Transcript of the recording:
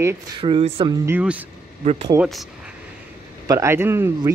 Through some news reports, but I didn't